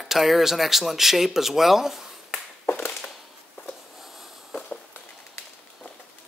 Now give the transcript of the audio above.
Tire is in excellent shape as well.